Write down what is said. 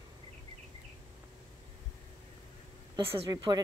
This is reported